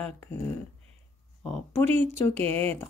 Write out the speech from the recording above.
뿌리 쪽에.